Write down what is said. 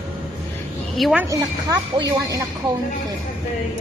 You want in a cup or you want in a cone?